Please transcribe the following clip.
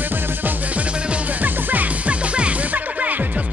Psychopath, psychopath, psychopath.